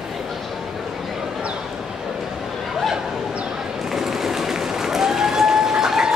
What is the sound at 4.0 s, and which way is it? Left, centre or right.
Applause, centre.